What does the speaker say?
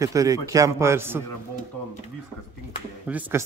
Keturi kempa ir su... Yra bolt-on, viskas tinka jai. Viskas.